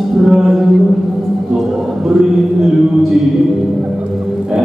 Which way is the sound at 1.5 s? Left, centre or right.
Centre.